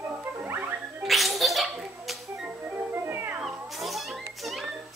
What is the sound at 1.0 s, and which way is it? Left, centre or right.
Music, centre.